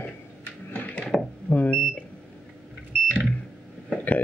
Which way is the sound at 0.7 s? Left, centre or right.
Left.